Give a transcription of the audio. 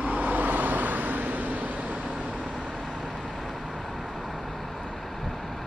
(no speech)